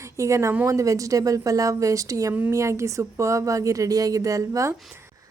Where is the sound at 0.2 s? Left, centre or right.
Right.